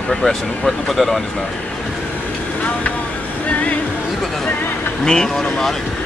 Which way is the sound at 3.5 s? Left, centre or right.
Left.